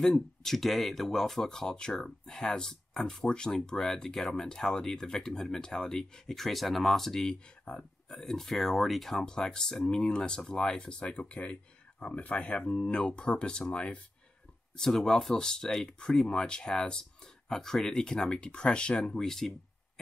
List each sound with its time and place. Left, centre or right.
0.0 s speech: centre
7.7 s speech: left
8.1 s speech: centre
14.8 s speech: centre